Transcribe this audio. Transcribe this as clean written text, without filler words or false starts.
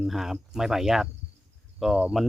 หาไม้ไผ่ยาก ก็มัน